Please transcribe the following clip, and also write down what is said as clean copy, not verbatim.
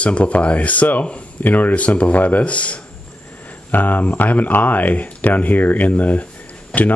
Simplify. So, in order to simplify this, I have an I down here in the